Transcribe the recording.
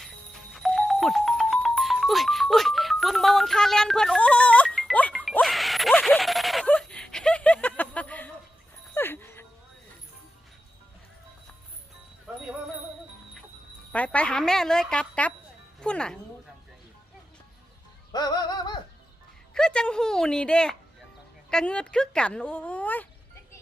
พุด อุ้ยอุ้ยเบิ่งมองทาแลนเพื่อนโอ้โอ้โอ้โอ้ย มาพี่มามามา ไปไปหาแม่เลยกลับกลับพุ่นน่ะ มามามามา คือจังหูนี่เด้ กะเงืดคือกันโอ้ย